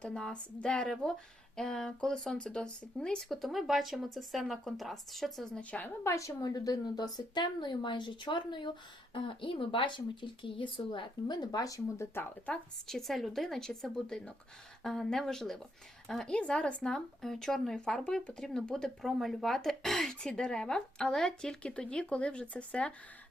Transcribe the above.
Нас дерево. Коли сонце досить низько, то ми бачимо це все на контраст. Що це означає? Ми бачимо людину досить темною, майже чорною, і ми бачимо тільки її силует. Ми не бачимо деталі, так? Чи це людина, чи це будинок, неважливо. І зараз нам чорною фарбою потрібно буде промалювати ці дерева, але тільки тоді, коли вже це все.